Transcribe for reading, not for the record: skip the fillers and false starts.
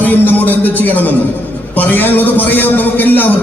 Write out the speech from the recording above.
നമ്മോട് എന്ത് ചെയ്യണമെന്ന്. പറയാനുള്ളത് പറയാം നമുക്കെല്ലാവർക്കും.